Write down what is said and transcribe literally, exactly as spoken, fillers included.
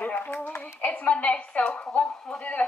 It's Monday, so we'll, we'll do the best.